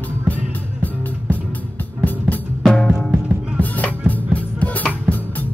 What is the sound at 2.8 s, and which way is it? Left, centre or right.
Music, centre.